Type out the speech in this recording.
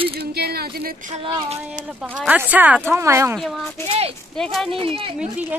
अच्छा, མཐོང་མ་ཡོང་། देखा नहीं, मिट्टी के।